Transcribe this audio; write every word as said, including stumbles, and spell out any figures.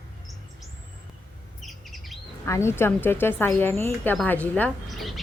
आणि चमच्याच्या साहाय्याने त्या भाजीला.